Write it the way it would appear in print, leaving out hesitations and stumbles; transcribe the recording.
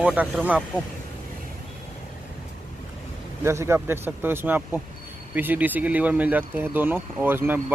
वो ट्रैक्टर में आपको जैसे कि आप देख सकते हो इसमें आपको PCDC के लीवर मिल जाते हैं दोनों, और इसमें।